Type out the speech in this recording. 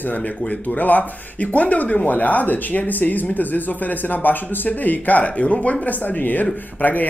Na minha corretora lá. E quando eu dei uma olhada, tinha LCIs muitas vezes oferecendo abaixo do CDI. Cara, eu não vou emprestar dinheiro para ganhar